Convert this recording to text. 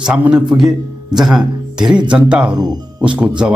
सामुन्ने पुगे, जहाँ धेरै जनताहरू उसको जवाफ।